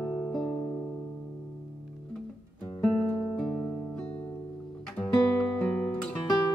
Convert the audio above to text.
(no speech)